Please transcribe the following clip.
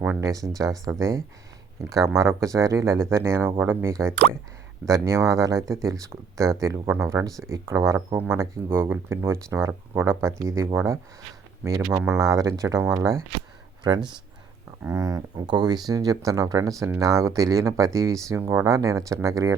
Recommendation చేస్తుంది. ఇంకా మరొకసారి లలిత నేను కూడా మీకైతే ధన్యవాదాలు అయితే తెలుపుకున్నాం ఫ్రెండ్స్. ఇక్కడ వరకు మనకి గూగుల్ పిన్ వచ్చిన వరకు కూడా ప్రతిదీ కూడా మీరు మమ్మల్ని ఆదరించడం వల్ల ఫ్రెండ్స్. ఇంకొక విషయం చెప్తున్నా ఫ్రెండ్స్, నాకు తెలియని ప్రతి విషయం కూడా నేను చిన్న క్రియేటర్.